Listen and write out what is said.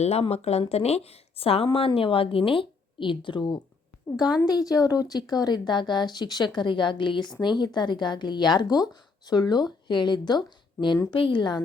ಎಲ್ಲ ಮಕ್ಕಳಂತಲೇ ಸಾಮಾನ್ಯವಾಗಿಯೇ ಇದ್ದರು. ಗಾಂಧೀಜಿಯವರು ಚಿಕ್ಕವರಿದ್ದಾಗ ಶಿಕ್ಷಕರಿಗಾಗಲಿ ಸ್ನೇಹಿತರಿಗಾಗಲಿ ಯಾರಿಗೂ ಸುಳ್ಳು ಹೇಳಿದ್ದು ನೆನಪೇ ಇಲ್ಲ.